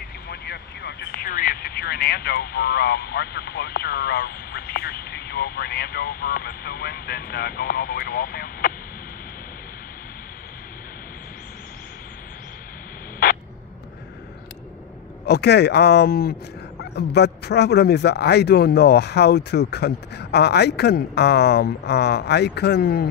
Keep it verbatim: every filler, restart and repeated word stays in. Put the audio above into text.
K C one U F Q, I'm just curious if you're in Andover, um, aren't there closer uh, repeaters to you over in Andover, Methuen, than uh, going all the way to Waltham? Okay, um, but problem is I don't know how to con. Uh, I can um, uh, I can.